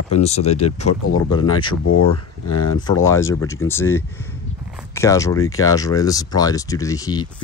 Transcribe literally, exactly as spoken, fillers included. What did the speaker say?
So they did put a little bit of nitrobor and fertilizer, but you can see casualty, casualty. This is probably just due to the heat.